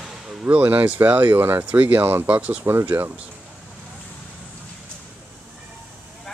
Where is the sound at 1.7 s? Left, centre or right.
Right.